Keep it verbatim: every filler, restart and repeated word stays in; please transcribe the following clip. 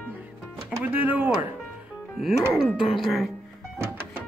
Open the door. No, donkey.